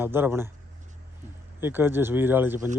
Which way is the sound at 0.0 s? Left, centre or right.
Centre.